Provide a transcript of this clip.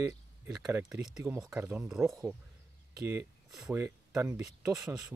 El característico moscardón rojo que fue tan vistoso en su